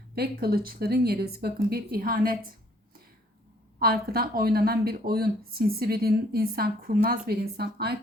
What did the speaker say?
Ve kılıçların yedisi. Bakın bir ihanet. Arkadan oynanan bir oyun. Sinsi bir insan, kurnaz bir insan. Ay.